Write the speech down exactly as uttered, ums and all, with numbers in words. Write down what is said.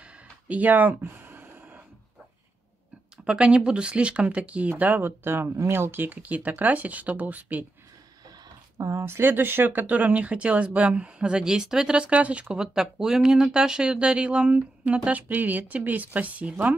Я пока не буду слишком такие, да, вот мелкие какие-то красить, чтобы успеть. Следующую, которую мне хотелось бы задействовать раскрасочку, вот такую мне Наташа ее дарила. Наташ, привет тебе и спасибо.